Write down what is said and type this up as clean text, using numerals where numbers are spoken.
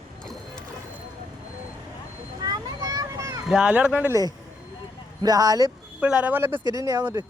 ബ്രാല് കിടക്കണ്ടില്ലേ? ബ്രാല് പിള്ളേരെ പോലെ ബിസ്ക്കറ്റ് തന്നെയാ വന്നിട്ട്.